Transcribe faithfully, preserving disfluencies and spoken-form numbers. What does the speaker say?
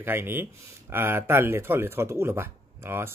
ခိုင်နေအာတလေထော့လေထောတူလပါနော်။